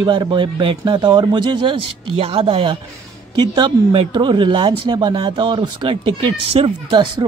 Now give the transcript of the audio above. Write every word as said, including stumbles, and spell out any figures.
बार बैठना था। और मुझे जस्ट याद आया कि तब मेट्रो रिलायंस ने बनाया था और उसका टिकट सिर्फ दस।